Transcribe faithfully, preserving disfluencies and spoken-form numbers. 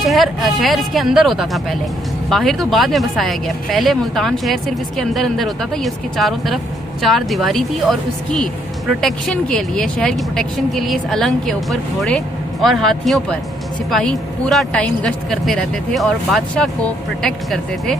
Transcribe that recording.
शहर शहर इसके अंदर होता था पहले, बाहर तो बाद में बसाया गया। पहले मुल्तान शहर सिर्फ इसके अंदर अंदर होता था। ये उसके चारों तरफ चार दीवारी थी और उसकी प्रोटेक्शन के लिए, शहर की प्रोटेक्शन के लिए इस अलंग के ऊपर घोड़े और हाथियों पर सिपाही पूरा टाइम गश्त करते रहते थे और बादशाह को प्रोटेक्ट करते थे।